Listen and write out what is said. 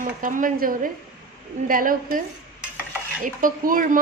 நம்ம கம்மஞ்சோறு இந்த அளவுக்கு இப்போ கூழ்.